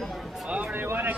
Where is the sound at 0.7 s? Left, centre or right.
Right.